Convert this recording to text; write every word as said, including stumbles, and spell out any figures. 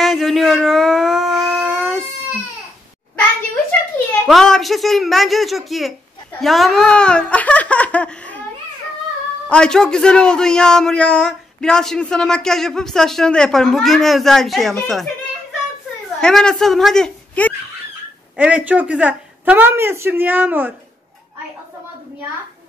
Dönüyoruz. Bence bu çok iyi. Vallahi bir şey söyleyeyim mi? Bence de çok iyi. Yağmur. Ay çok güzel oldun Yağmur ya. Biraz şimdi sana makyaj yapıp saçlarını da yaparım. Bugün özel bir şey ama sana. Elbiselerimizi atalım. Hemen asalım hadi. Gel. Evet çok güzel. Tamam mıyız şimdi Yağmur? Ay asamadım ya.